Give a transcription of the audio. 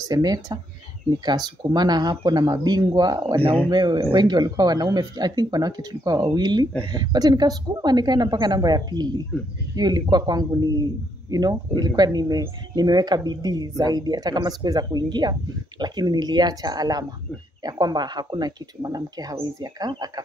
Seneta, nikasukumana hapo na mabingwa wanaume, wengi walikuwa wanaume, I think wanawake tulikuwa wawili, but nikasukuma nikaenda mpaka namba ya pili. Hiyo ilikuwa kwangu ni ilikuwa nimeweka bidii zaidi, hata kama sikuweza kuingia, lakini niliacha alama ya kwamba hakuna kitu mwanamke hawezi.